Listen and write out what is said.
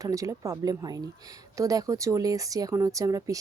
ছিল, প্রবলেম হয়নি। তো দেখো চলে এসেছি এখন হচ্ছে আমরা।